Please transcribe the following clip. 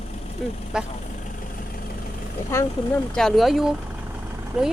ไป ไปทางคุณน้ำจ้า เหลืออยู่